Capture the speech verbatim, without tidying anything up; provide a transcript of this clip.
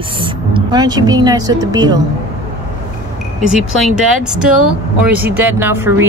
Why aren't you being nice with the beetle? Is he playing dead still, or is he dead now for real?